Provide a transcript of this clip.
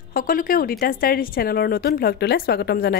সকলোকে উদিতাছ ডায়েৰী চেনেলৰ নতুন ভ্লগটোলৈ স্বাগতম জনাইছোঁ।